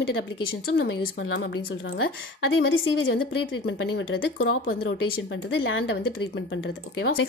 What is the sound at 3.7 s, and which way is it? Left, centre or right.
Speech, left.